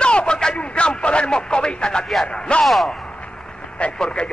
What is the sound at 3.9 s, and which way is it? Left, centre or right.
Speech, left.